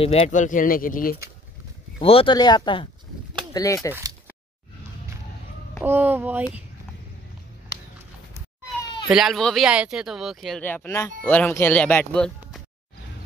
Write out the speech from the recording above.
Bat ball खेलने के लिए। वो तो ले आता प्लेट। ओ भाई। फिलहाल वो भी आए थे तो वो खेल रहे हैं अपना और हम खेल रहे हैं बैट बॉल।